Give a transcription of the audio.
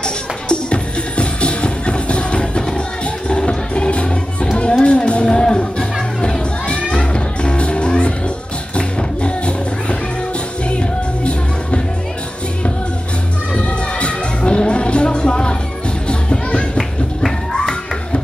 Ayan, ayan. Ayan, palakpak.